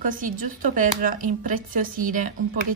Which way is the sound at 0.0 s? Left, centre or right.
Centre.